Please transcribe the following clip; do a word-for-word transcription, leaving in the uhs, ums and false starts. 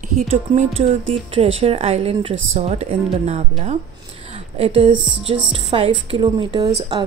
He took me to the Treasure Island Resort in Lonavla. It is just five kilometers away.